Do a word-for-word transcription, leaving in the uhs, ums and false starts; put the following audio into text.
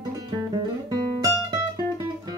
(no speech)